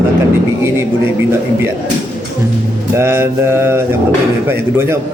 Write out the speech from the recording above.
Menggunakan DBE ini boleh bina impian. Dan yang pertama, yang keduanya.